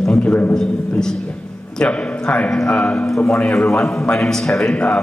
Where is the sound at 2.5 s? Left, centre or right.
Centre.